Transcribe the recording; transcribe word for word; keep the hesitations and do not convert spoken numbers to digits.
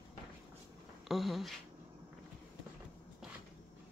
Mm-hmm.